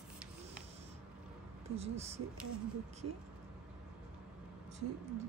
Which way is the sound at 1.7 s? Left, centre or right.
Centre.